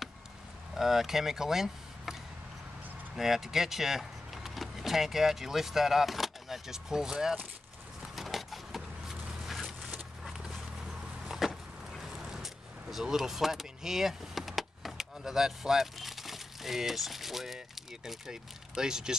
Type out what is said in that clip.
chemical in. Now to get your tank out, you lift that up and that just pulls out. There's a little flap in here. Under that flap is where you can keep, these are just